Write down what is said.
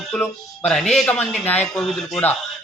మరి అనేక మంది న్యాయ కోవిదులు కూడా.